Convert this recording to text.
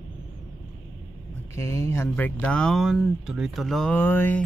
Okay, handbrake down, tuloy-tuloy.